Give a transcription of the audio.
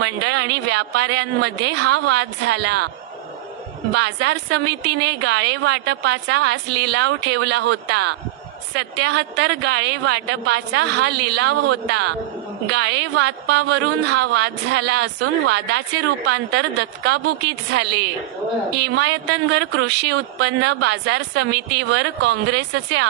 मंडळ आणि व्यापाऱ्यांमध्ये हा वाद झाला. बाजार समितीने गाळे वाटपाचा आज लिलाव ठेवला होता. 77 गाळे वाटपाचा हा लिलाव होता. गाळे वाटपावरून हा वाद झाला असून वादाचे रूपांतर धक्काबुक्कीत झाले. हिमायतनगर कृषी उत्पन्न बाजार समितीवर काँग्रेसचे.